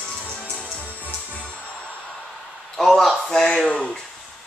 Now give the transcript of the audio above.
Oh, that failed.